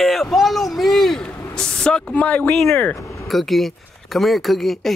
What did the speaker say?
Follow me. Suck my wiener. Cookie, come here, Cookie. Hey.